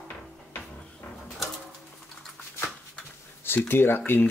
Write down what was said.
Si tira in.